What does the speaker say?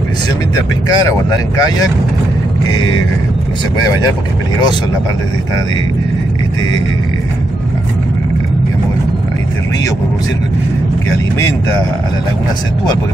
Precisamente a pescar o andar en kayak. No se puede bañar porque es peligroso en la parte de esta de este, digamos, este río, por decir, que alimenta a la laguna Setúbal, porque